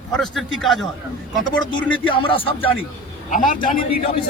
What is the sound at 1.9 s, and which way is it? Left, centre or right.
Speech, left.